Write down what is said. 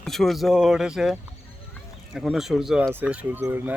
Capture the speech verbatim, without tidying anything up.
সূর্য উঠেছে, এখনো সূর্য আছে, সূর্য।